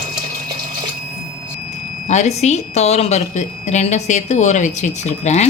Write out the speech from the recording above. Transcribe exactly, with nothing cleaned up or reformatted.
அரிசி துவரம் பருப்பு ரெண்டும் சேர்த்து ஊற வச்சு வச்சுருக்கிறேன்.